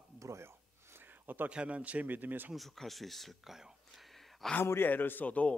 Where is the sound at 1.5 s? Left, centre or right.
Right.